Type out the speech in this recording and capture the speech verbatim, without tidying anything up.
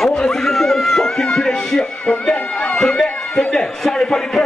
I wanna see this whole fucking place shake from there to there to there. Sorry for the.